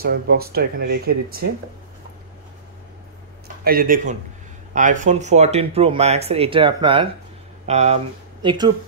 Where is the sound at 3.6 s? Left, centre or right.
Right.